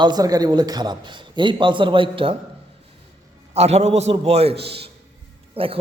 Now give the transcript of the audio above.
Pulsar গাড়ি বলে খারাপ। এই পালসার বাইকটা 18 বছর বয়স, এখন।